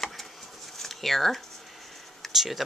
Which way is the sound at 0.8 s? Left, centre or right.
Centre.